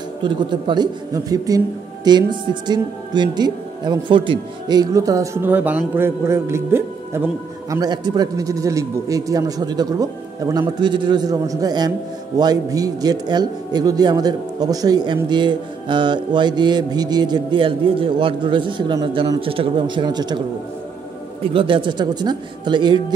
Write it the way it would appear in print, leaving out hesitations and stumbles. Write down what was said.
তৈরি করতে পারি, যেমন 15, 10, 16, 20 এবং 14। এইগুলো তারা সুন্দরভাবে বানান করে করে লিখবে এবং আমরা একটি পর একটি নিচে নিচে লিখব, এইটি আমরা সহযোগিতা করব। এবং নাম্বার 2 যেটি রয়েছে রোমান সংখ্যা M, Y, V, Z, L, এগুলো দিয়ে আমাদের অবশ্যই এম দিয়ে, ওয়াই দিয়ে, ভি দিয়ে, জেড দিয়ে, এল দিয়ে যে ওয়ার্ডগুলো রয়েছে সেগুলো আমরা জানানোর চেষ্টা করবো এবং শেখানোর চেষ্টা করবো। এগুলো দেওয়ার চেষ্টা করছি না। তাহলে 8।